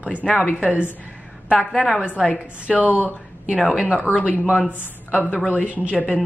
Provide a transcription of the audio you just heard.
place now, because back then I was like still, you know, in the early months of the relationship and